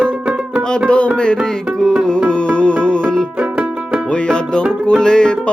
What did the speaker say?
আদমেরই কুল, ওই আদম কুলে।